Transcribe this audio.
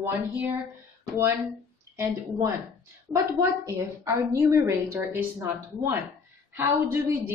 1 here, 1 and 1. But what if our numerator is not 1? How do we